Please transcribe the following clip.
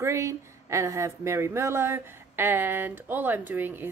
Green and I have Mary Merlot, and all I'm doing is